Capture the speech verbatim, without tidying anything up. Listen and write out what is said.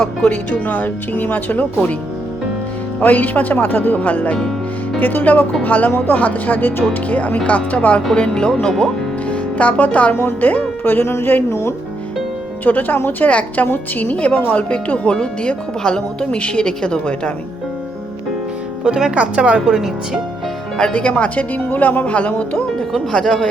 করি, চুনো চিংড়ি মাছ হলেও করি, আবার ইলিশ মাছের মাথা দিয়েও ভালো লাগে। তেঁতুলটা আবার খুব ভালো মতো হাতের সাহায্যে চটকে আমি কাঁচটা বার করে নিলেও নেবো। তারপর তার মধ্যে প্রয়োজন অনুযায়ী নুন, ছোটো চামচের এক চামচ চিনি এবং অল্প একটু হলুদ দিয়ে খুব ভালো মতো মিশিয়ে রেখে দেবো। এটা আমি প্রথমে কাঁচা বার করে নিচ্ছি। আর এদিকে মাছের ডিমগুলো আমার ভালো মতো দেখুন ভাজা হয়ে।